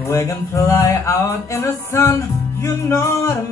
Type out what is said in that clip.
We can fly out in the sun, you know what I